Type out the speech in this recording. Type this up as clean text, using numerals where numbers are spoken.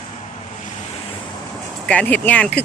การเฮ็ดงานคือ